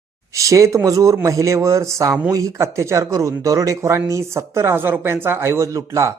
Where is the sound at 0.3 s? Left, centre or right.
Right.